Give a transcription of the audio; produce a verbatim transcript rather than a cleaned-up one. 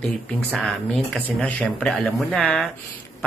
Taping sa amin kasi nga syempre alam mo na.